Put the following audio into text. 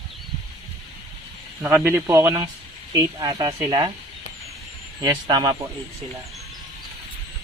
Nakabili po ako ng 8 ata sila. Yes, tama po, 8 sila.